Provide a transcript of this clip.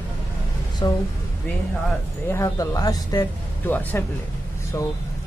So we have the last step to assemble it. So